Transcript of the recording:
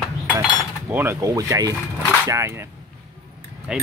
Đây, bố này cũ bị chay nha.